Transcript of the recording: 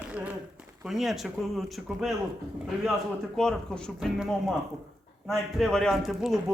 Коня чи кобилу прив'язувати коротко, щоб він не мав маху. Навіть три варіанти було, бо.